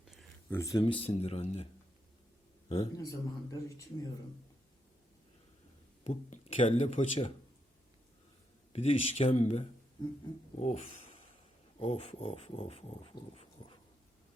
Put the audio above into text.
Özlemişsindir anne. Ha? Ne zamandır içmiyorum. Bu kelle paça. Bir de işkembe. Of. Of of of of of of.